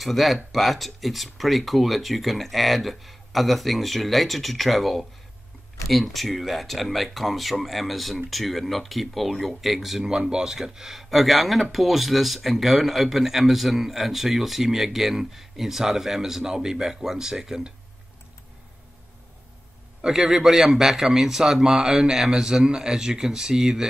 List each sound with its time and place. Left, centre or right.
0.0 s speech: centre
20.0 s a man's voice: centre